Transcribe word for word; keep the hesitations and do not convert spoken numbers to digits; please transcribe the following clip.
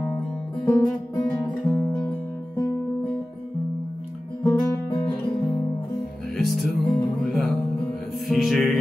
Restons là, figés.